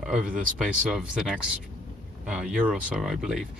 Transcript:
over the space of the next year or so, I believe.